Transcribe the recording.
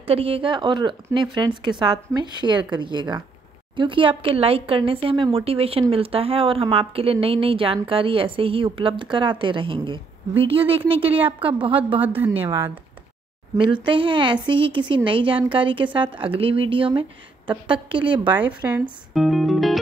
करिएगा और अपने फ्रेंड्स के साथ में शेयर करिएगा, क्योंकि आपके लाइक करने से हमें मोटिवेशन मिलता है और हम आपके लिए नई नई जानकारी ऐसे ही उपलब्ध कराते रहेंगे। वीडियो देखने के लिए आपका बहुत बहुत धन्यवाद। मिलते हैं ऐसी ही किसी नई जानकारी के साथ अगली वीडियो में। तब तक के लिए बाय फ्रेंड्स।